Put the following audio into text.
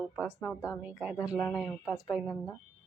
उपास नव्हता, मी काय धरला नाही उपास पहिल्यांदा.